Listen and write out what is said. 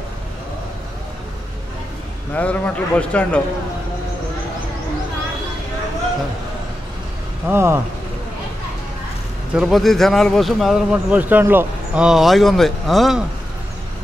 Medarametla bus stand. Tirupati Tenali bus Medarametla bus స్టాండ్లో ఆగి ఉంది.